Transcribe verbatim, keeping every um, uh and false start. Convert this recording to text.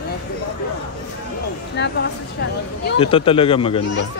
Napakasosyal. Ito talaga maganda.